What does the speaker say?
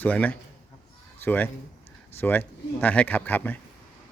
สวยไหม สวย สวย ถ้าให้ขับขับไหม